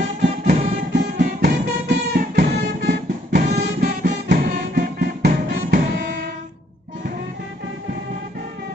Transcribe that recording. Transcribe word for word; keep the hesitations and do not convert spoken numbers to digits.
(no speech)